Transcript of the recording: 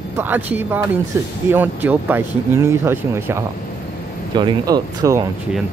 8780次，利用900型盈利车新闻下号902车往区间。